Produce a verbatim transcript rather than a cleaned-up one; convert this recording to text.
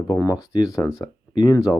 Olmaq istəyirsənsə, birinci.